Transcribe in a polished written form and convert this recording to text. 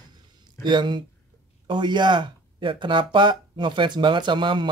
Yang oh iya, ya kenapa ngefans banget sama